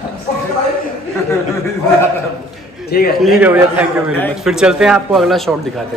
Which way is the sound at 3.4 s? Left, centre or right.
Centre.